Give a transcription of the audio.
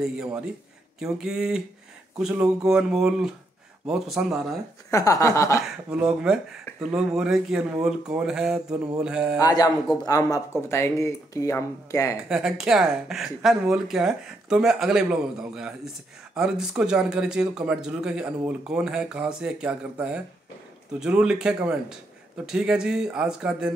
रहेगी हमारी, क्योंकि कुछ लोगों को अनमोल बहुत पसंद आ रहा है व्लॉग में, तो लोग बोल रहे हैं कि अनमोल कौन है, तो अनमोल है। आज हम आपको बताएंगे कि हम क्या है। क्या है अनमोल, क्या है, तो मैं अगले ब्लॉग में बताऊंगा इस। और जिसको जानकारी चाहिए तो कमेंट जरूर करें कि अनमोल कौन है, कहाँ से है, क्या करता है, तो जरूर लिखें कमेंट। तो ठीक है जी, आज का दिन।